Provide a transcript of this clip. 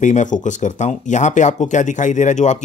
पे मैं फोकस करता हूं। यहाँ पे आपको क्या दिखाई दे रहा है, जो आपकी